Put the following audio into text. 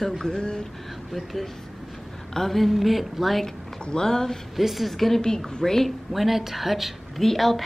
So good with this oven mitt like glove. This is gonna be great when I touch the alpaca.